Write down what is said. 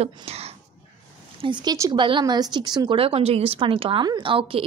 ஸ்கெட்சுக்கு பதிலாக நம்ம ஸ்டிக்ஸும் கூட கொஞ்சம் யூஸ் பண்ணிக்கலாம். ஓகே.